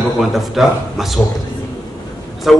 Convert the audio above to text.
Ambako wanatafuta masoko. Sasa.